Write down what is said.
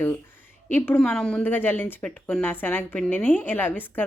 ఇప్పుడు మనం ముందుగా జల్లించి పెట్టుకున్న శనగపిండిని ఇలా విస్కర్.